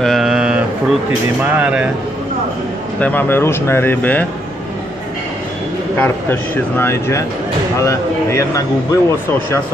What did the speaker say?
Frutti di mare. Tutaj mamy różne ryby. Karp też się znajdzie, ale jednak ubyło łososia.